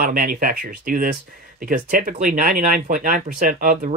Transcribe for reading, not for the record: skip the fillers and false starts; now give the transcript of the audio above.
Lot of manufacturers do this because typically 99.9% of the